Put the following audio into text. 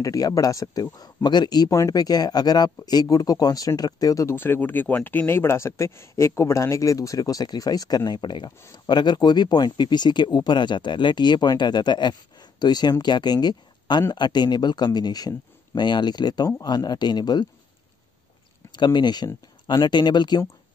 Quantity आप बढ़ा सकते हो। मगर ई पॉइंट पे क्या है, अगर आप एक गुड को कांस्टेंट रखते हो तो दूसरे गुड की क्वांटिटी नहीं बढ़ा सकते, एक को बढ़ाने के लिए दूसरे को सेक्रीफाइस करना ही पड़ेगा। और अगर कोई भी पॉइंट पीपीसी के ऊपर आ जाता है, लेट ये पॉइंट आ जाता है एफ, तो इसे हम क्या कहेंगे, अनअटेनेबल कॉम्बिनेशन। मैं यहाँ लिख लेता हूँ unattainable combination. Unattainable क्यों?